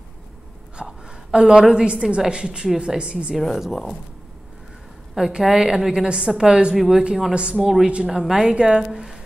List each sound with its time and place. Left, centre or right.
0.7 s a woman's voice: right
3.3 s speech: centre
5.1 s a woman's voice: centre
6.7 s a woman's voice: centre
7.8 s a woman's voice: right